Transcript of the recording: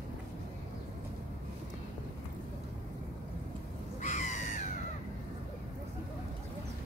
(no speech)